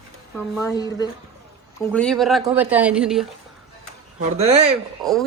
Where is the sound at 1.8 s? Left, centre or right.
Centre.